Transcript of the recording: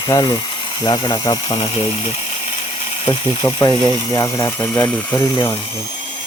ચાલુ લાકડા કાપવાના છે એટલે પછી કપાઈ જાય એટલે આગળ આપણે ગાડી ભરી લેવાની છે.